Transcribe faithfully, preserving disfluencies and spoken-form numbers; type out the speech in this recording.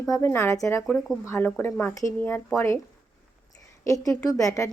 এইভাবে নাড়াচাড়া করে খুব ভালো করে মাখিয়ে নেওয়ার পরে একটু একটু ব্যাটার।